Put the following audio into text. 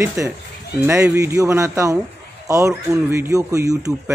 नित नए वीडियो बनाता हूँ और उन वीडियो को यूट्यूब पर।